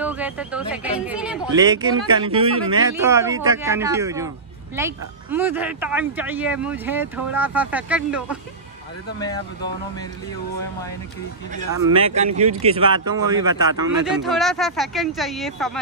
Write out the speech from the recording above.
हो गए थे 2 सेकंड के लिए। लेकिन कंफ्यूज मैं तो अभी तक कंफ्यूज हूँ। लाइक मुझे टाइम चाहिए, मुझे थोड़ा सा सेकंड दो। अरे तो मैं अब दोनों मेरे लिए वो है मायने की। अब मैं कंफ्यूज किस बात हूँ वो भी बताता हूँ मैं तुमको। मुझे थोड़ा सा सेकंड चाहिए, समय।